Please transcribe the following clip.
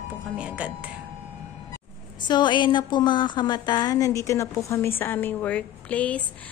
Po kami agad. So, ayan na po mga kamata. Nandito na po kami sa aming workplace.